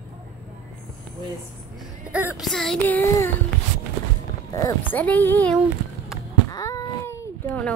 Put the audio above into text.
Upside down. Upside down. I don't know.